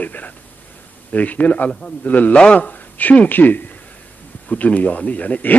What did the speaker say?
Beradi. Lekin alhamdulillah, chunki bu dunyoni yana.